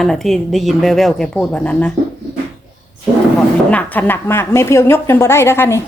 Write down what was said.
แหละที่ได้ยินแว่วๆแกพูดวันนั้นนะ หนักค่ะหนักมากไม่เพียวยกจนบ่ได้แล้วค่ะนี่